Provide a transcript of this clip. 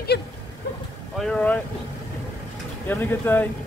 Are you alright? You having a good day?